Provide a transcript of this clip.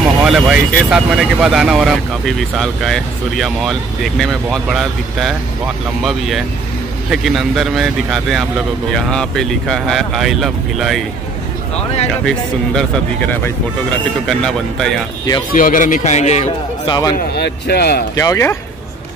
माहौल है भाई, 6-7 महीने के बाद आना हो रहा है। काफ़ी विशाल का है सूर्या मॉल, देखने में बहुत बड़ा दिखता है, बहुत लंबा भी है, लेकिन अंदर में दिखाते हैं आप लोगों को। यहाँ पे लिखा है I love Bhilai, काफ़ी सुंदर सा दिख रहा है भाई। फोटोग्राफी तो करना बनता है यहाँ। KFC वगैरह नहीं खाएंगे सावन। अच्छा क्या हो गया?